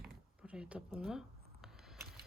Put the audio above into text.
Buraya da bunu.